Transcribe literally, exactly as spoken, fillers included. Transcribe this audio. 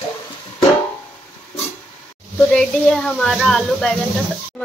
तो रेडी है हमारा आलू बैंगन का।